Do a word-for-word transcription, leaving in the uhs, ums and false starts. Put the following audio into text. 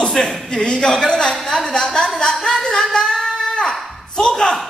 うして原因がわからない。なんでだなんでだなんでなんだ。そうか。